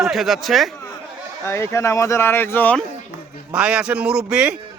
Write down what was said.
উঠে যাচ্ছে। এখানে আমাদের আরেকজন ভাই আছেন মুরব্বী।